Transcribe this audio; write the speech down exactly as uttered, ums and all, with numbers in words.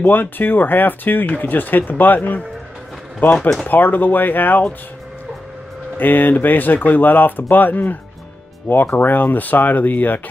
Want to or have to, you could just hit the button, bump it part of the way out, and basically let off the button, walk around the side of the uh,